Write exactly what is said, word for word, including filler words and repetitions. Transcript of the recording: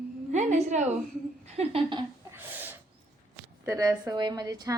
है ना श्राव? तर सवय म्हणजे छान.